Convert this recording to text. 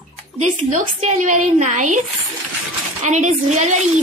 This looks really very nice and it is really very